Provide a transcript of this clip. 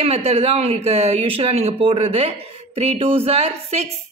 Method தான் உங்களுக்கு யூஸ்வலாக நீங்கள் போடுறது. 3 2 are 6.